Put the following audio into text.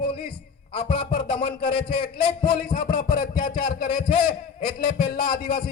Police આપણા પર દમન કરે છે, એટલે જ પોલીસ આપણા પર અત્યાચાર કરે છે. એટલે પહેલા આદિવાસી.